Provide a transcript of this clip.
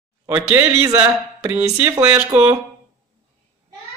Окей, Лиза, принеси флешку.